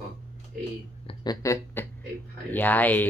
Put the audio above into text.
A pirate. Yay.